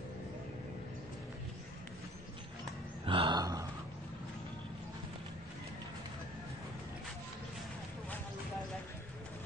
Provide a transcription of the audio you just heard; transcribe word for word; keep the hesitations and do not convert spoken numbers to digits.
Ah.